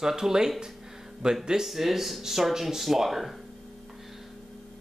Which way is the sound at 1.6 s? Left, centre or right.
Centre.